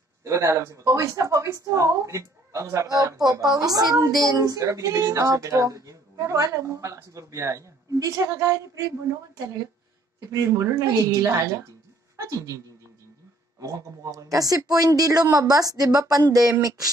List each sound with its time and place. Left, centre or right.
0.2 s speech: right
10.6 s speech: right